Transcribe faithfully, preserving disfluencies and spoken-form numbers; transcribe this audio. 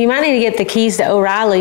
You might need to get the keys to O'Reilly.